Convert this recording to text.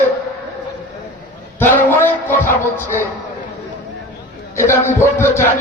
তারা অনেক কথা বলছে, এটা আমি বলতে চাই।